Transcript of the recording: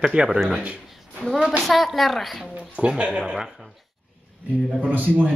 Expectativa para hoy noche? Nos vamos a pasar la raja, weón. ¿Cómo que la raja? La conocimos.